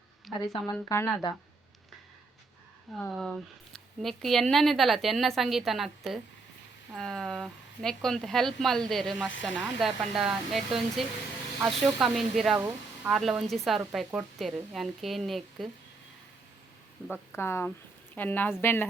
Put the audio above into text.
ಅರಿ ಸಂಬಂಧ ಕಣದ. ನೆಕ್ ಎನ್ನನೆ ದಲತ್ ಎನ್ನ ಸಂಗೀತನತ್ತು ನೆಕ್ಕೊಂತ ಹೆಲ್ಪ್ ಮಲ್ದೆರ್ ಮಸ್ತನ. ದಾಯೆ ಪಂಡ ನೆಟ್ ಒಂಜಿ ಅಶೋಕ್ ಅಮೀನ್ ಬಿರಾವು ಆರ್ಲ 1000 ರೂಪಾಯಿ ಕೊಡ್ತೇರು ಯಾನ್ ಕೇನ್ನೆಕ್. ಬೊಕ್ಕ ಎನ್ನ ಹಸ್ಬೆಂಡ್.